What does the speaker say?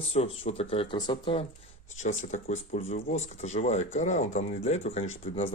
Все такая красота. Сейчас я такой использую воск. Это живая кора. Он там не для этого, конечно, предназначен.